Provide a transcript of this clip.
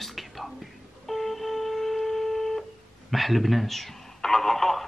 Ce qui pas. ما حلبناش.